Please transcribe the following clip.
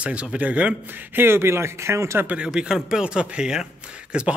Same sort of video going. Here will be like a counter, but it'll be kind of built up here because behind.